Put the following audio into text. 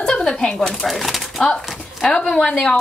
Let's open the penguin first. Oh, I opened one, they all